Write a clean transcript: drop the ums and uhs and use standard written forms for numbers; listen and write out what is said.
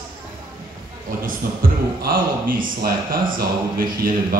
Odnosno prvu Alo Miss leta za ovu 2020.